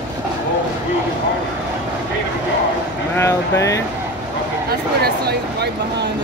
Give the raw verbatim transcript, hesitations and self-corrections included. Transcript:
Miles Band. I swear that's like right behind.